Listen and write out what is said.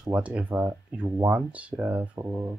whatever you want for.